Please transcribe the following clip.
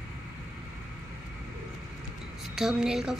Thumbnail का।